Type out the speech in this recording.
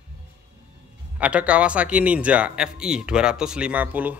Ada Kawasaki Ninja FI 250.